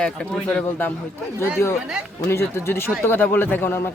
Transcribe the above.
একটা প্রিফারেবল দাম হইতো। যদিও উনি যদি সত্য কথা বলে থাকে ওনার।